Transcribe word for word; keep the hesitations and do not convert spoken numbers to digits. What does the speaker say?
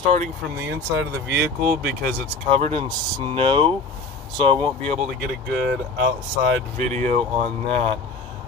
Starting from the inside of the vehicle because it's covered in snow, so I won't be able to get a good outside video on that.